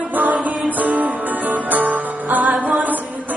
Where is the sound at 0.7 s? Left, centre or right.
Right.